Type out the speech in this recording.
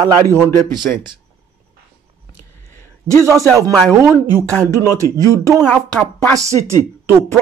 Salary 100%. Jesus said, "Of my own, you can do nothing." You don't have capacity to.